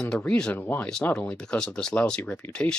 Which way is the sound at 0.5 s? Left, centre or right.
Left.